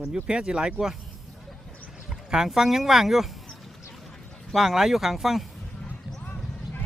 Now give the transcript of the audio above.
ส่วนอยู่แพสิหลายกว่า ข้างฝั่งยังว่างอยู่ ว่างหลายอยู่ข้างฝั่ง